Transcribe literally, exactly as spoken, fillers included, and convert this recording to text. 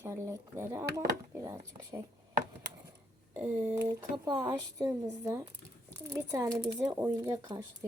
Tekerlekleri ama birazcık şey. Ee, kapağı açtığımızda bir tane bize oyuncak karşılıyor.